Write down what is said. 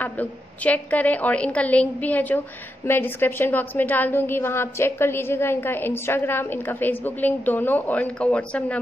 आप लोग चेक करें। और इनका लिंक भी है जो मैं डिस्क्रिप्शन बॉक्स में डाल दूंगी, वहां आप चेक कर लीजिएगा। इनका इंस्टाग्राम, इनका फेसबुक लिंक दोनों और इनका व्हाट्सएप।